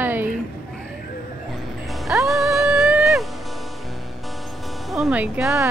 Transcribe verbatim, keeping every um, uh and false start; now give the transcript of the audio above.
Ah! Oh my god.